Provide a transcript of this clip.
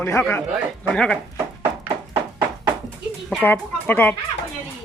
อนนี้เท่ากัน ประกอบ